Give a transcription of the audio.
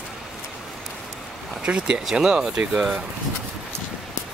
啊，这是典型的这个。